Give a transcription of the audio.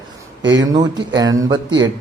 788.